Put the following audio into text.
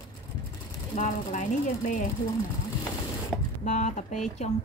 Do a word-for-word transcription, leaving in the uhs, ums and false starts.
ដល់កន្លែងនេះយើងដេរឲ្យហួសមកដល់តែពេលចុង។